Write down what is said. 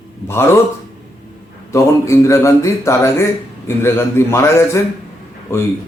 ভারত তখন ইন্দিরা গান্ধী, তার আগে ইন্দিরা গান্ধী মারা গেছেন ওই।